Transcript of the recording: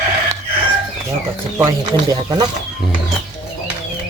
เดี๋ยวก็สิปล่อยให้เพิ่นเดือดก่อนเนาะ อืม